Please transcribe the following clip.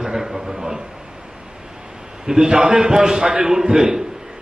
থাকার কথা নয়। কিন্তু যাদের বয়স 60-এর ঊর্ধ্বে,